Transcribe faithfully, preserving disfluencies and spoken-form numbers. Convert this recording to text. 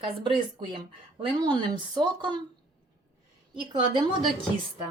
Збризкуємо лимонним соком і кладемо до тіста.